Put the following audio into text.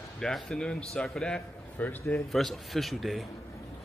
Good afternoon. Sorry for that. First day. First official day.